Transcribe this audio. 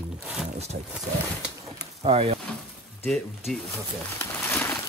All right, let's take this out. All right, y'all. Okay.